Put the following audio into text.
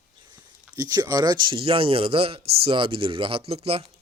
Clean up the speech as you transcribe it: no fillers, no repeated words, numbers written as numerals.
İki araç yan yana da sığabilir rahatlıkla.